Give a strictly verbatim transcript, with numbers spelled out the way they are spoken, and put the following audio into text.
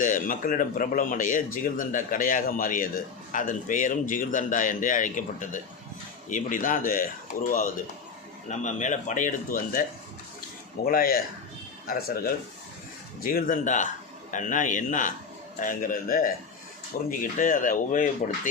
மக்களிடம் பிரபலமடைய ஜிகர்தண்டா கடையாக மாறியது. அதன் பெயரும் ஜிகர்தண்டா என்றே அழைக்கப்பட்டது. இப்படி தான் அது உருவாகுது. நம்ம மேலே படையெடுத்து வந்த முகலாய அரசர்கள் ஜிகர்தண்டா என்ன என்னங்கிறத புரிஞ்சுக்கிட்டு அதை உபயோகப்படுத்தி.